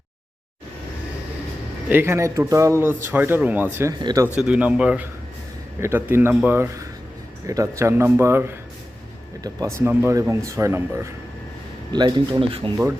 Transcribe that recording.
এইখানে টোটাল 6টা রুম আছে। এটা হচ্ছে 2 নাম্বার, এটা 3 নাম্বার, এটা 4 নাম্বার, এটা 5 নাম্বার এবং 6 নাম্বার। লাইটিংটা অনেক সুন্দর।